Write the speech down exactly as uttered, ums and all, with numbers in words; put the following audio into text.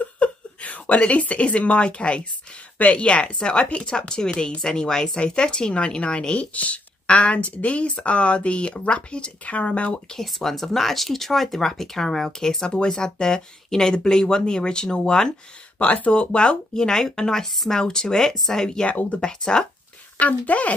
Well, at least it is in my case. But yeah, so I picked up two of these anyway. So thirteen ninety-nine each. And these are the Rapid Caramel Kiss ones. I've not actually tried the Rapid Caramel Kiss. I've always had the, you know, the blue one, the original one. But I thought, well, you know, a nice smell to it. So yeah, all the better. And then